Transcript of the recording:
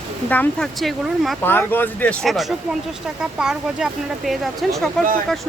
দাম থাকছে এগুলোর মাত্র পার গজ 150 টাকা। 150 টাকা পার গজে আপনারা পেয়ে যাচ্ছেন। সকল প্রকার।